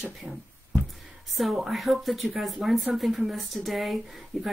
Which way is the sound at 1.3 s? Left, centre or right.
Centre.